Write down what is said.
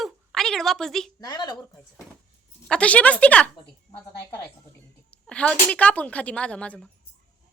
आणि इकडे वापस दी. नाही मला उरकायचं. का तशी बसती का? बटी माझा नाही करायचं बटी बिटी. राहू दे, मी कापून खाती माझं माझं मग.